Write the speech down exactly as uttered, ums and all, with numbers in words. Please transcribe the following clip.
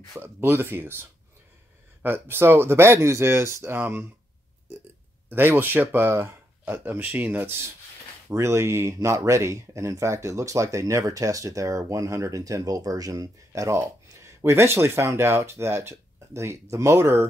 Blew the fuse. Uh, so the bad news is um, they will ship a, a, a machine that's really not ready. And in fact, it looks like they never tested their one hundred ten volt version at all. We eventually found out that the, the motor